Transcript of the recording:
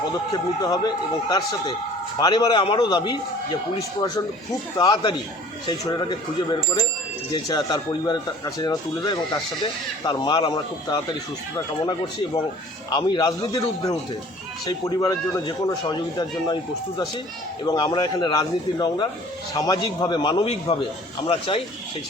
পদক্ষেপ নিতে হবে এবং তার সাথে বারে বারে আমারও দাবি যে পুলিশ প্রশাসন খুব তাড়াতাড়ি সেই ছেলেটাকে খুঁজে বের করে যে তার পরিবারের কাছে যেন তুলে দেয় এবং তার সাথে তার মার আমরা খুব তাড়াতাড়ি সুস্থতা কামনা করছি। এবং আমি রাজনীতির ঊর্ধ্বে উঠে সেই পরিবারের জন্য যে কোনো সহযোগিতার জন্য আমি প্রস্তুত আছি। এবং আমরা এখানে রাজনীতির নোংরা, সামাজিকভাবে মানবিকভাবে আমরা চাই সেই।